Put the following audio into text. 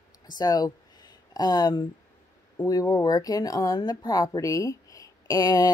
So, we were working on the property, and